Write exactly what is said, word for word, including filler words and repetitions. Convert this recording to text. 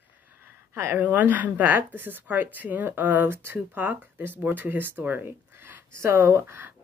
Hi everyone, I'm back. This is part two of Tupac. There's more to his story. So